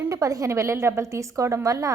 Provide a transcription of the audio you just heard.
నుండి 15 వెల్లుల్లి రెబ్బలు తీసుకోవడం వల్ల.